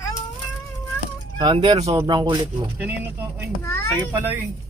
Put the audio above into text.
Sander, sobrang kulit mo. Kanino to? Ay, sa'yo pala eh.